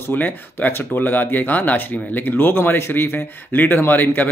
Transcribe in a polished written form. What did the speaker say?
वसूलें, तो extra toll लगा दिया कहाँ, नाशरी में। लेकिन लोग हमारे शरीफ हैं, लीडर हमारे इनका।